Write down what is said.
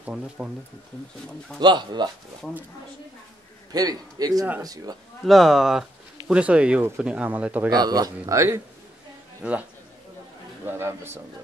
ल ल फेरि एकछिनपछि। ल ल पुनेश्वर, यो पनि आमालाई तपाईँको हातबाट है। ल ल, राम्रोसँग।